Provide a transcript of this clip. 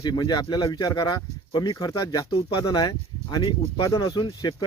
म्हणजे आपल्याला विचार करा, कमी खर्चात जास्त उत्पादन आहे आणि उत्पादन असून शेतकरी.